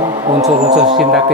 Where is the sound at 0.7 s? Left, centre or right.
Right.